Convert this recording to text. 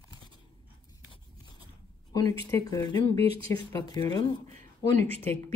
13 tek ördüm. Bir çift batıyorum. 13 tek.